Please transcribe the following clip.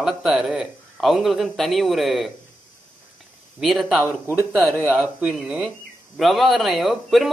வளர்த்தாரு, அவங்களுக்குன்னு தனி ஒரு வீரத்தை அவர் கொடுத்தாரு அப்படின்னு பிரபாகரன் ஐயாவை பெருமை.